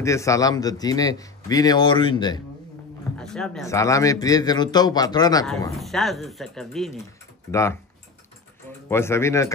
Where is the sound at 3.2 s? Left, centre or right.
Centre.